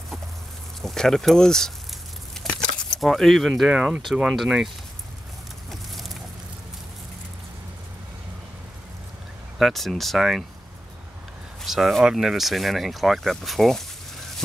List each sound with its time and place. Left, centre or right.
0.8 s speech: centre
2.3 s keys jangling: centre
4.0 s speech: centre
5.7 s a sound: centre
9.6 s speech: centre
11.6 s speech: centre